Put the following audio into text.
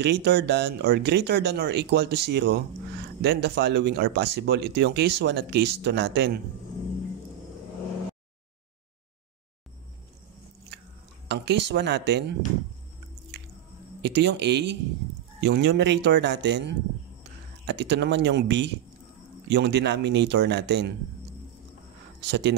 Greater than or greater than or equal to 0, then the following are possible. Ito yung case 1 at case 2 natin. Ang case 1 natin, ito yung A, yung numerator natin, at ito naman yung B, yung denominator natin. So,